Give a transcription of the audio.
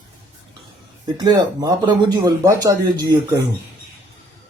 એટલે મહાપ્રભુજી વલ્લભાચાર્યજીએ કહ્યું.